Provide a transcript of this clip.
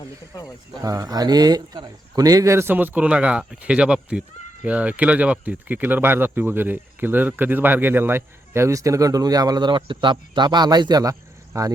हां, आणि कुणीही गैरसमज करू नका ह्याच्या बाबतीत, किलरच्या बाबतीत, की किलर बाहेर जातोय वगैरे. किलर कधीच बाहेर गेलेला नाही. त्यावेळेस त्यानं गंडवलं म्हणजे आम्हाला जरा वाटतं ताप ताप आलायच त्याला. आणि.